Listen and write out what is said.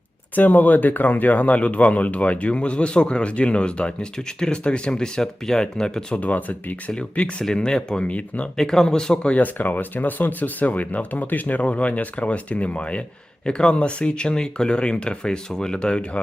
Це AMOLED екран діагоналю 2,02 дюйму з високою роздільною здатністю 485 на 520 пікселів. Пікселі непомітно. Екран високої яскравості, на сонці все видно, автоматичне регулювання яскравості немає. Екран насичений, кольори інтерфейсу виглядають гарно.